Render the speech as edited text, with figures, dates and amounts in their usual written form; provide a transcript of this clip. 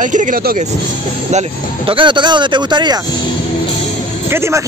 Él quiere que lo toques. Dale. Tocalo, tocalo donde te gustaría. ¿Qué te imaginas?